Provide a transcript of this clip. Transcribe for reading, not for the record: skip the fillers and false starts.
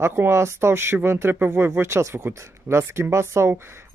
Acum stau și vă întreb pe voi, voi ce ați făcut? Le-ați schimbat sau